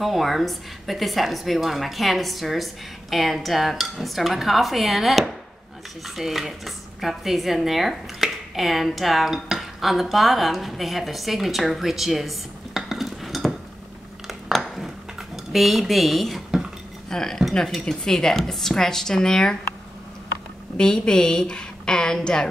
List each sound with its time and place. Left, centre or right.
0.0 s speech: centre
14.6 s dishes: centre
17.1 s speech: centre
20.7 s speech: centre